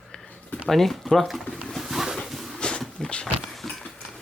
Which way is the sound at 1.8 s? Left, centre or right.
Centre.